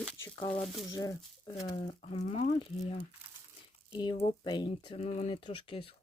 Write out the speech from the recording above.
Чекала дуже Амалія і Вопейнт. Ну, вони трошки.